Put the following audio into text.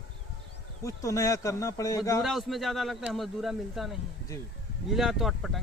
कुछ तो नया करना पड़ेगा। मजदूरा उसमें ज्यादा लगता है, मजदूरा मिलता नहीं है। जी। मिला तो अटपटांग।